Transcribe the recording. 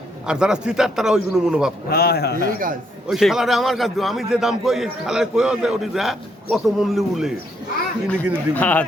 আর যারা চিটার তারা ওইগুলো মনোভাব করে। ওই শালারে আমার কাছে দিও, আমি যে দাম কই এই শালারে কইও যে ওটি যা কত মূল্য বলে কিনে কিনে দিবি।